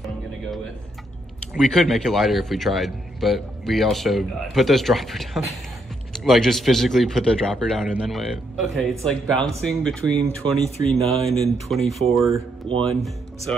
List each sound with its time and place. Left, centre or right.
1.5 s speech: centre